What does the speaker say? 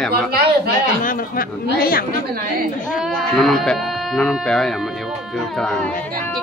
Nó pé, nó pé ya mà yếu cái làng.